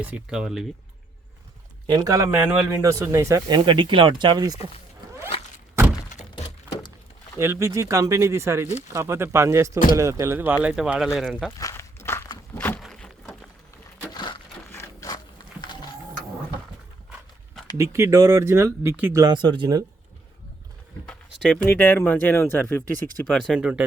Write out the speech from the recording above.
Seat కవర్లు ఇవి. వెనకాల మాన్యువల్ విండోస్ ఉన్నాయి సార్. వెనక డిక్కీలో ఒకటి చాబి తీసుకో. ఎల్పిజి కంపెనీది సార్ ఇది, కాకపోతే పని చేస్తుందో లేదో తెలియదు, వాళ్ళైతే వాడలేరంట. Dickey door original, dickey glass original. Stepney tyre మంచిగానే ఉంది సార్, 50-60% ఉంటుంది.